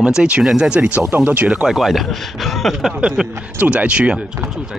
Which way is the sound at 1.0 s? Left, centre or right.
Right.